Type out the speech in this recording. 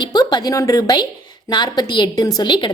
மதிப்பு 11/48ன்னு சொல்லி.